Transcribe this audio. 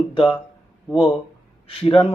मुद्दा व शिरांवर.